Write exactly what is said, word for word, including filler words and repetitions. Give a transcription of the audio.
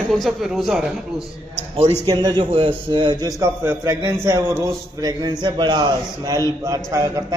कौन सा रोज आ रहा है ना, रोज। और इसके अंदर जो जो इसका फ्रेग्रेंस है वो रोज फ्रेग्रेंस है, बड़ा स्मेल अच्छा करता है।